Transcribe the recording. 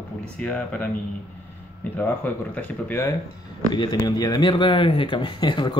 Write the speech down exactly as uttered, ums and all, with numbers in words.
Publicidad para mi, mi trabajo de corretaje de propiedades. Hoy día tenía un día de mierda, eh,